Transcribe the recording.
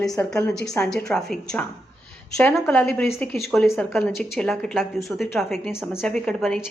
Circle નજીક સાંજે traffic jam. શહેરના કલાલી બ્રિજથી ખિસકોલી સર્કલ નજીક છેલ્લા કેટલાક દિવસોથી ટ્રાફિકની સમસ્યા વિકટ બની છે.